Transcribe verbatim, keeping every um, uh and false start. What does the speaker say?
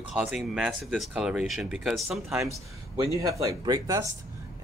Causing massive discoloration, because sometimes when you have like brake dust